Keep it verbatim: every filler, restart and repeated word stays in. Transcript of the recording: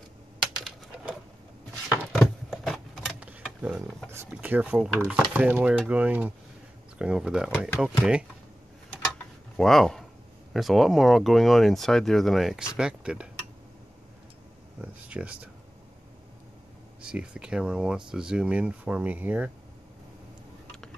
And let's be careful, where's the fan wire going? It's going over that way. Okay. Wow. There's a lot more going on inside there than I expected. Let's just see if the camera wants to zoom in for me here.